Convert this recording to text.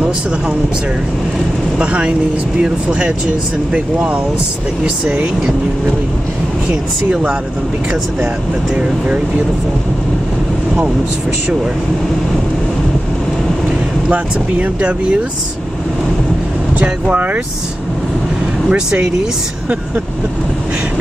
Most of the homes are behind these beautiful hedges and big walls that you see, and you really can't see a lot of them because of that, but they're very beautiful homes for sure. Lots of BMWs, Jaguars, Mercedes.